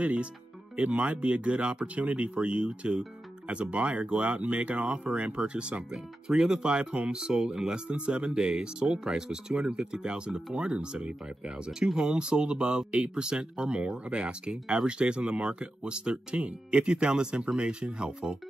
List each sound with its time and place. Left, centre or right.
0.0 s speech: right